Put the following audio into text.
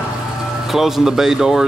Closing the bay doors.